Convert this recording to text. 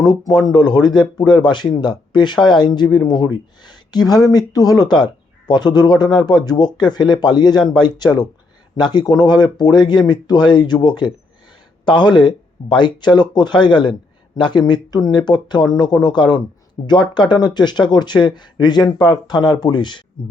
অনুপ মণ্ডল হরিদেবপুরের বাসিন্দা, পেশায় আইনজীবীর মুহুরি। কিভাবে মৃত্যু হলো তার? পথ দুর্ঘটনার পর যুবককে ফেলে পালিয়ে যান বাইক চালক, নাকি কোনোভাবে পড়ে গিয়ে মৃত্যু হয় এই যুবকের? তাহলে বাইক চালক কোথায় গেলেন, নাকি মৃত্যুর নেপথ্যে অন্য কোনো কারণ? জট কাটানোর চেষ্টা করছে রিজেন্ট পার্ক থানার পুলিশ।